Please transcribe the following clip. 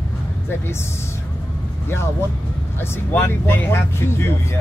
That is, yeah, one, I think really one they have to do.